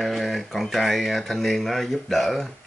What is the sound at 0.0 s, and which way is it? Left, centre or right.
Speech, centre.